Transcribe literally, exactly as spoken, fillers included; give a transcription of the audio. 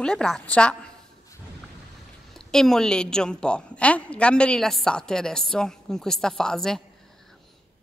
Le braccia e molleggio un po', eh? Gambe rilassate adesso in questa fase.